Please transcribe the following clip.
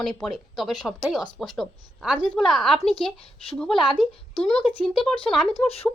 মনে পড়ে, তবে সবটাই অস্পষ্ট। আদ্রিত বলে, আপনি কে? শুভ বলে, আদি তুমি আমাকে চিনতে পারছো না? আমি তোমার শুভ।